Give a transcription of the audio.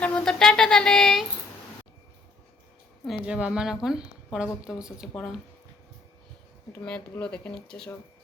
মতো টাটা তাহলে। এই যে বাবান এখন পড়া করতে বসেছে, পড়া একটু ম্যাথগুলো দেখে নিচ্ছে সব।